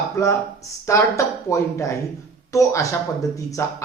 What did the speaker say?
आपला startup point आहे तो अशा पद्धतीचा.